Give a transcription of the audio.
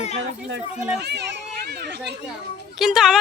কিন্তু আমার।